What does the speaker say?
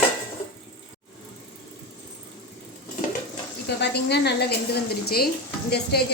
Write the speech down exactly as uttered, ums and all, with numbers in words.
இப்போ பார்த்திங்கன்னா நல்லா வெந்து வந்துருச்சு. இந்த ஸ்டேஜ்.